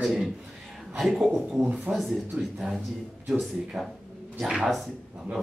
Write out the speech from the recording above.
Ariko ukuntu phase retour itangiye, byose bikajya hasi, bamwe.